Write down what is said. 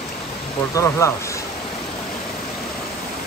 Por todos los lados.